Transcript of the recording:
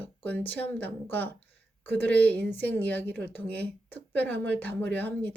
겪은 체험담과 그들의 인생 이야기를 통해 특별함을 담으려 합니다.